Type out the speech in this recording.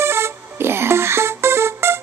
Yeah.